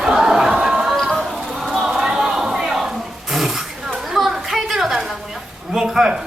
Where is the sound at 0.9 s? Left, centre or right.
Centre.